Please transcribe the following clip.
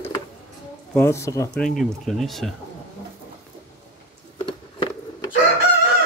Bazısı kahverengi yumurtluyor, neyse.